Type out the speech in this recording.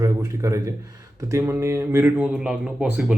गोष्टी करायचे. तर ते म्हणे मेरिटमधून लागणं पॉसिबल.